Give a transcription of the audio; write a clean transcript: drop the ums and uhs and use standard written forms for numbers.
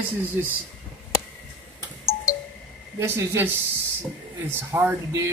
This is just, it's hard to do.